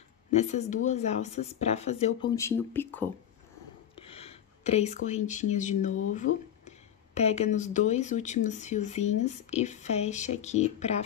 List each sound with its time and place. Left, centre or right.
0.4 s speech: left
2.3 s speech: centre
3.9 s speech: centre